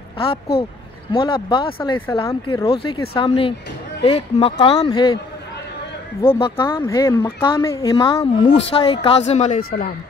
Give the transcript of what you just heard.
आपको मौला अब्बास अलैहिस्सलाम के रोज़े के सामने एक मकाम है, वो मकाम है मकाम इमाम मूसा काज़िम अलैहिस्सलाम।